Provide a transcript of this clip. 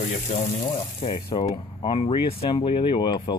You're filling the oil. Okay, so on reassembly of the oil filter.